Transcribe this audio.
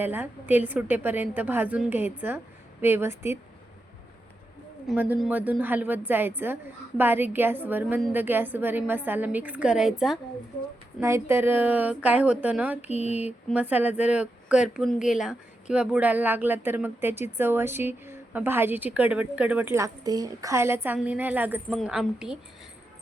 तेल सुटेपर्यंत भाजून घ्यायचं व्यवस्थित, मधून मधून हलवत जायचं. बारीक गॅसवर, मंद गॅसवर मसाला मिक्स करायचा. नाहीतर काय होतं ना की मसाला जर करपून गेला किंवा बुडायला लागला तर मग त्याची चव अशी भाजीची कडवट कडवट लागते, खायला चांगली नाही लागत मग आमटी.